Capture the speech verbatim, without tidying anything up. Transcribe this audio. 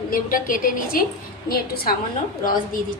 লেবুটা কেটে নিয়েছি, নিয়ে একটু সামান্য রস দিয়ে দিচ্ছি।